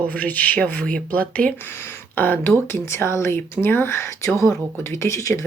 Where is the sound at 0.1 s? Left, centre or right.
Left.